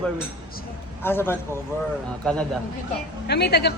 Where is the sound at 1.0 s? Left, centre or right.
Centre.